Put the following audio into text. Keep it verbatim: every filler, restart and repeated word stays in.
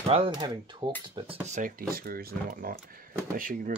Rather than having Torx bits of safety screws and whatnot, they should